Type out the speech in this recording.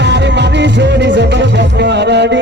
મારી છોડી જબર.